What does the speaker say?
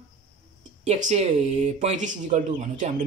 135 is equal to भन्नु चाहिँ हाम्रो।